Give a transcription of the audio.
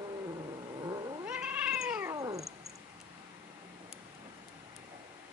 (no speech)